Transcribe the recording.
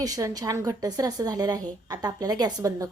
मिश्रण छान घट्टसर असं झालेलं आहे. आता आपल्याला गॅस बंद.